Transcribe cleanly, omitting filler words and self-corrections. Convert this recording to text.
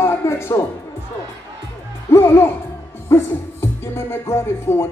Next show. Look, look. Listen. Give me my granny phone.